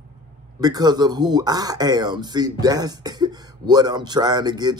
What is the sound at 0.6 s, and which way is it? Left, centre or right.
Speech, centre.